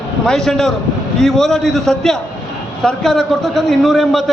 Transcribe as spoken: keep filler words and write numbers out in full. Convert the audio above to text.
ಮಹೇಶ್ ಅಣ್ಣವರು. ಈ ಹೋರಾಟ ಇದು ಸತ್ಯ. ಸರ್ಕಾರ ಕೊಡ್ತಕ್ಕಂಥ ಇನ್ನೂರ ಎಂಬತ್ತೈದು.